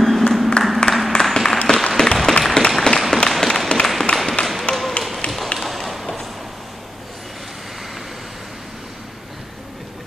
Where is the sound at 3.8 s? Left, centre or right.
Centre.